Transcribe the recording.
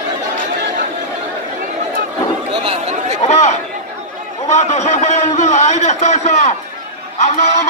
ওবা, ওবা, দর্শক ভাই, যদি লড়াই দেখতে চাও, আপনারা।